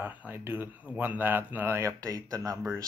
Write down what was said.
I do one that, and then I update the numbers.